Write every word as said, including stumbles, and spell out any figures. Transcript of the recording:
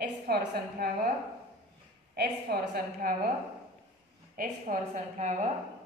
S for sunflower, S for sunflower, S for sunflower.